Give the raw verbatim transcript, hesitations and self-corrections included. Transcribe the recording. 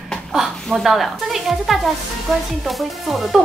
哦，摸到了，这个应该是大家习惯性都会做的动。